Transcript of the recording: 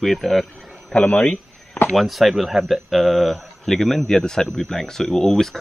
With calamari, one side will have that ligament, the other side will be blank, so it will always